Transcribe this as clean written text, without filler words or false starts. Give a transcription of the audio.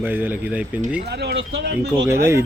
95,000కి ఇది అయిపోయింది. ఇంకో గేదె.